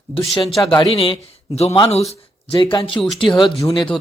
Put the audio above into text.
दुष्यंतच्या गाडीने जो माणूस जयकांतची उष्टी हळद घेऊन येत होता.